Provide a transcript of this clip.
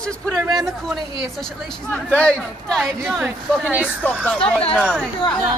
Just put her around the corner here so at least she's not. Dave, you Dave, don't. can fucking stop that right now.